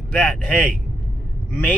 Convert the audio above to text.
That, hey,